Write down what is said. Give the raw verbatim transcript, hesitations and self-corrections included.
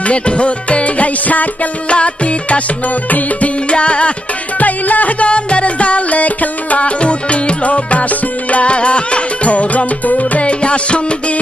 সিলেট হতে আইসা কেল্লা তিতাস নদী দিয়া, তাইলা গনের জালে খেল্লা উঠিল বাসিয়া, খরমপুরে আসন।